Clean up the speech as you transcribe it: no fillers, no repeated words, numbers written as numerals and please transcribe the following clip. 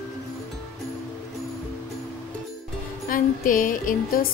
అంతే, ఎంతో.